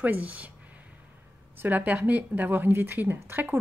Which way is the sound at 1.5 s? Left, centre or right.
Right.